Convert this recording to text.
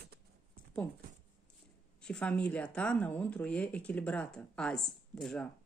Punct. Și familia ta înăuntru e echilibrată. Azi, deja.